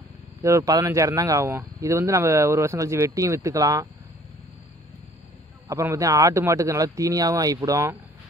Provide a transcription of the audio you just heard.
இது ஒரு 15,000 தாங்க ஆகும். இது வந்து நம்ம ஒரு வருஷம் கழிச்சு வெட்டியும் விற்றுக்கலாம். அப்புறம் பார்த்தீங்கன்னா ஆட்டு மாட்டுக்கு நல்லா தீனியாகவும் ஆகிப்பிடும்.